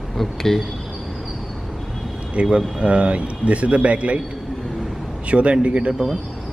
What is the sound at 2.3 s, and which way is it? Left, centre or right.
Speech, right.